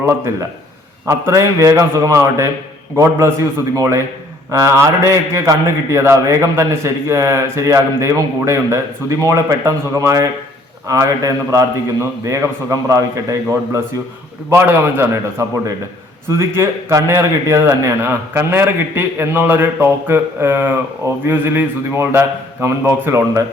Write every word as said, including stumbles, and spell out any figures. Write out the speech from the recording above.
കൊള്ളത്തില്ല. അത്രയും വേഗം സുഖമാവട്ടെ. God bless you സുധിമോളെ. ആ, ആരുടെയൊക്കെ കണ്ണ് കിട്ടിയതാ? വേഗം തന്നെ ശരി ആ, ശരിയാകും, ദൈവം കൂടെയുണ്ട്. സുധിമോളെ പെട്ടെന്ന് സുഖമായി ആകട്ടെ എന്ന് പ്രാർത്ഥിക്കുന്നു. വേഗം സുഖം പ്രാപിക്കട്ടെ. God bless you. ഒരുപാട് കമന്റ്സ് ആണ് കേട്ടോ സപ്പോർട്ട് ചെയ്തിട്ട്. സുധിക്ക് കണ്ണേറ് കിട്ടിയത് തന്നെയാണ്. ആ കണ്ണേറ് കിട്ടി എന്നുള്ളൊരു ടോക്ക് ഒബ്വിയസ്ലി സുധിമോളുടെ കമന്റ് ബോക്സിലുണ്ട്.